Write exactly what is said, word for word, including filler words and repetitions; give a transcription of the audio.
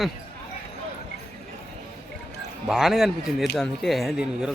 బాగానే కనిపించింది ఎద్దు, అందుకే దీని.